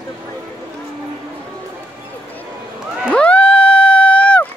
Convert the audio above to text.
Woo!